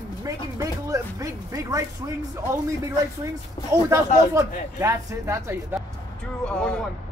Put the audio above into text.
Making big, big, big right swings. Only big right swings. Oh, that was close one. That's it. That's a that, 2, 1-1.